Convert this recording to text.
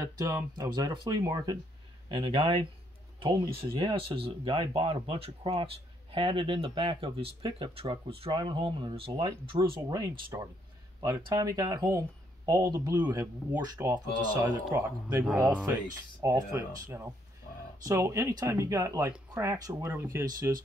I was at a flea market, and a guy told me, he says, yeah, says a guy bought a bunch of crocks, had it in the back of his pickup truck, was driving home, and there was a light drizzle rain started. By the time he got home, all the blue had washed off of the side of the crock. They were all fakes, all fakes, you know. Wow. So anytime you got like cracks or whatever the case is,